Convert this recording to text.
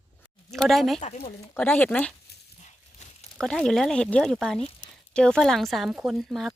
ก็ได้ไหม ตัดไปหมดเลยเนี่ย ก็ได้เห็ดไหม ก็ได้อยู่แล้วแหละเห็ดเยอะอยู่ป่านี้ เจอฝรั่งสามคนมา